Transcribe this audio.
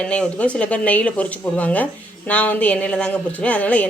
எண்ணெயை ஊற்றிக்கோ. சில பேர் நெய்யில் பொரிச்சு போடுவாங்க. நான் வந்து எண்ணெயில் தாங்க பொரிச்சுடுவேன். அதனால்.